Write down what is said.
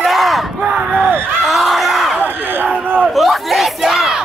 ¡Ahora! ¡Justicia!